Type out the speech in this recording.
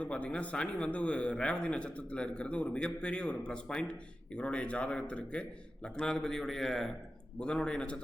பார்த்தீங்கன்னா சனி வந்து ரேவதி நட்சத்திரத்தில் இருக்கிறது ஒரு மிகப்பெரிய ஒரு ப்ளஸ் பாயிண்ட் இவருடைய ஜாதகத்திற்கு. லக்னாதிபதியுடைய புதனுடைய நட்சத்திரம்.